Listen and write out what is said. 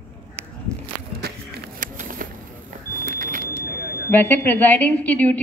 वैसे प्रिजाइडिंग्स की ड्यूटी।